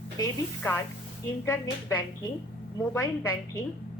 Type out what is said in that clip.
Debit card, internet banking, mobile banking.